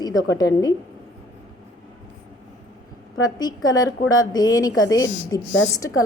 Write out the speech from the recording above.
ఇదొకటండి. ప్రతి కలర్ కూడా దేనికదే the best colour.